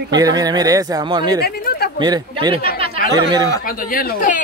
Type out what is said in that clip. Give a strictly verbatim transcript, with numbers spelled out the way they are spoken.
Mire, mire, mire, ese es amor, mire. Mire, mire, mire, mire.